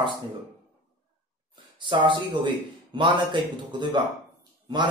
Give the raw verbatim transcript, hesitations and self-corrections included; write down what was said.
ꯅꯦꯕ ꯆꯥꯔꯖ ꯀꯧꯏ ꯃꯥꯅ ꯀꯩ ꯄꯨꯊꯣꯛꯀꯗꯣꯏꯕ? ꯃꯥꯅ।